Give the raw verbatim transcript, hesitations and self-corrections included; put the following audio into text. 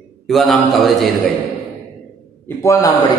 ഇവ നാം കവർ ചെയ്ത് കഴിഞ്ഞു. ഇപ്പോൾ നാം പഠിക്കുന്നത്.